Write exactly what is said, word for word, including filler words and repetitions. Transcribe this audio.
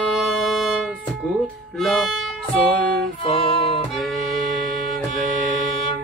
سکوت، لا، سل، فا، ره، ره.